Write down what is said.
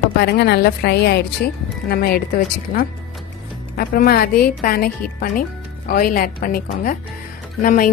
இப்போ பாருங்கள், நல்லா ஃப்ரை ஆயிடுச்சு. நம்ம எடுத்து வச்சுக்கலாம். அப்புறமா அதே பேனை ஹீட் பண்ணி ஆயில் ஆட் பண்ணிக்கோங்க. நம்ம